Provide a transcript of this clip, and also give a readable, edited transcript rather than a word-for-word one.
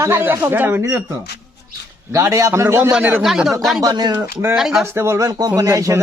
গাড়ি রাখো। গাড়ি আমি নিজের তো। গাড়ি আপনার কোম্পানির ফোন দেন। কোম্পানির আসতে বলবেন, কোম্পানি এসে।